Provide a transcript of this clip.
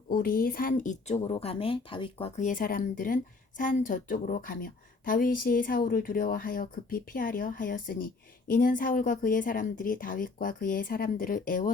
우리 산 이쪽으로 가매 다윗과 그의 사람들은 산 저쪽으로 가며 다윗이 사울을 두려워하여 급히 피하려 하였으니 이는 사울과 그의 사람들이 다윗과 그의 사람들을